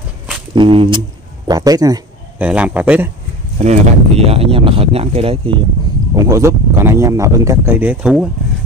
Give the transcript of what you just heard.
Quả Tết này, để làm quả Tết đấy. Cho nên là vậy thì anh em là hợp nhãn cây đấy thì ủng hộ giúp. Còn anh em nào ưng các cây đế thú.